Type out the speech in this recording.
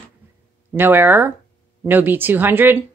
No error, no B200.